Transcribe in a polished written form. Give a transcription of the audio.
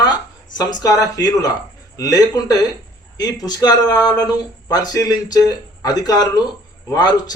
సంస్కారహీనుల? లేకుంటే ఈ పుష్కరాలను పరిశీలించే అధికారులు వారు.